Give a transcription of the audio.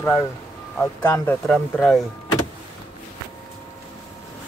ត្រូវឲ្យកាន់តែត្រឹមត្រូវ។